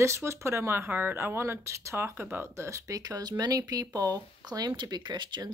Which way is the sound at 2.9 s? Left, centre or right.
Right.